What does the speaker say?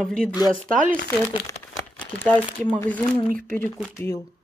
В Лидле остались, и этот китайский магазин у них перекупил.